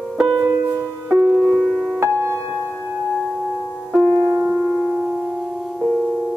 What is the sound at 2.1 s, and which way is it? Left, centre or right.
Music, right.